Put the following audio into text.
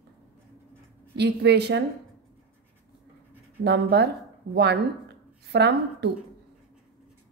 Equation number 1 from 2.